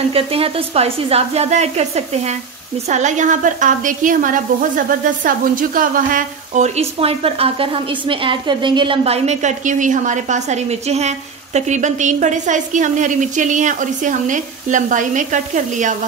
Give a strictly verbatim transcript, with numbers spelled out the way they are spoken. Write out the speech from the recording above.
करते हैं तो स्पाइसेस आप ज़्यादा ऐड कर सकते हैं। मसाला यहाँ पर आप देखिए हमारा बहुत ज़बरदस्त सा भुन चुका हुआ है और इस पॉइंट पर आकर हम इसमें ऐड कर देंगे लंबाई में कट की हुई हमारे पास हरी मिर्चें हैं। तकरीबन तीन बड़े साइज़ की हमने हरी मिर्चें ली हैं और इसे हमने लंबाई में कट कर लिया हुआ।